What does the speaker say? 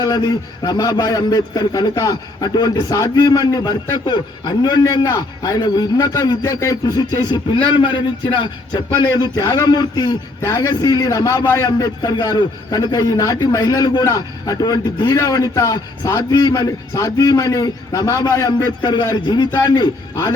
అది రమాబాయి అంబేద్కర్. కనుక అటువంటి సాధ్వీమణి భర్తకు అన్యోన్యంగా ఆయన ఉన్నత విద్యకై కృషి చేసి పిల్లలు మరణించిన చెప్పలేదు. త్యాగమూర్తి, త్యాగశీలి రమాబాయి అంబేద్కర్ గారు. కనుక ఈనాటి మహిళలు కూడా అటువంటి ధీర వనిత సాధ్వీమణి రమాబాయి అంబేద్కర్ గారి జీవితాన్ని.